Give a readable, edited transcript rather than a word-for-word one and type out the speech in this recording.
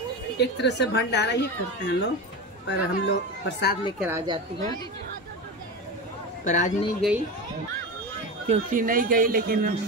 एक तरह से भंडारा ही करते हैं लोग, पर हम लोग प्रसाद लेकर आ जाती हैं। पर आज नहीं गई, क्योंकि नहीं गई, लेकिन।